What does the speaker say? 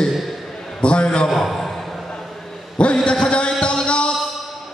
ভাইরা আমার, ওই দেখা যায় তাল গাছ।